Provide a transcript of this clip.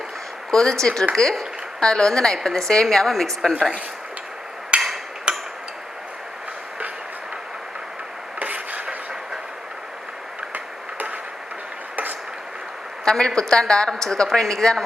கொதிச்சிட்ருக்கு. அதில் வந்து நான் இப்போ இந்த சேமியாவை மிக்ஸ் பண்ணுறேன். தமிழ் புத்தாண்டு ஆரம்பித்ததுக்கப்புறம் இன்றைக்கி தான் நம்ம